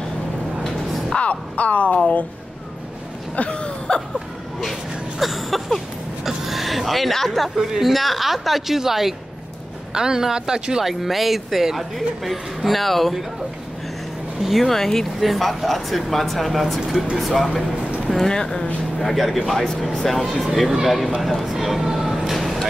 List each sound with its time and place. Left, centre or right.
1.1 s speech: left
3.3 s a sound: left
5.2 s a sound: centre
7.5 s speech: centre
10.8 s speech: centre
14.4 s speech: centre
14.7 s speech: centre
18.3 s speech: centre
18.9 s speech: centre